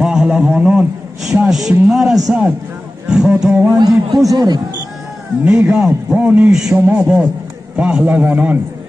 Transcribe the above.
پهلوانان چشم نرسد. خداوندی بزرگ نگهبانی شما باد پهلوانان.